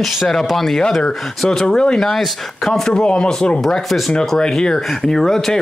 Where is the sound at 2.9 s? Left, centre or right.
Left.